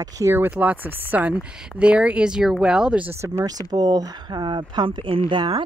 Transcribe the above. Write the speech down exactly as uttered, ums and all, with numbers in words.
Here with lots of sun. There is your well. There's a submersible uh, pump in that.